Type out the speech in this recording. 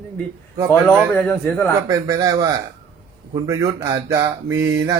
ยังดี ก็ ขอร้องประชาชนเสียสละ ก็เป็นไปได้ว่า คุณประยุทธ์อาจจะมีหน้า